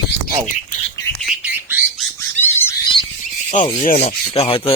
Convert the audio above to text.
আও আও, ইয়ে না, এটা হয়তো।